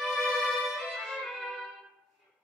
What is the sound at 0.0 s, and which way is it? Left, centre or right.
Violin, centre.